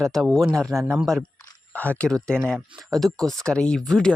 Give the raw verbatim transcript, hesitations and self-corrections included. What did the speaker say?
ಅಥವಾ ಓನರ್ನ ನಂಬರ್ ಹಾಕಿರುತ್ತೇನೆ. ಅದಕ್ಕೋಸ್ಕರ ಈ ವಿಡಿಯೋ.